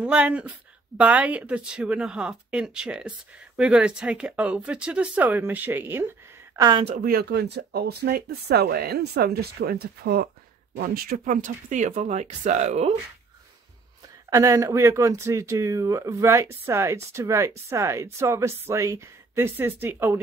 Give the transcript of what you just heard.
Length by the 2.5 inches. We're going to take it over to the sewing machine and we are going to alternate the sewing. So I'm just going to put one strip on top of the other like so. And then we are going to do right sides to right side. So obviously this is the only